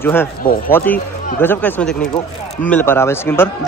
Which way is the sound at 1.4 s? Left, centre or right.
Centre.